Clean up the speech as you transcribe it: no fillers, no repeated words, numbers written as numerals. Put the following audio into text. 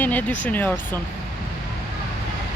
Ne düşünüyorsun?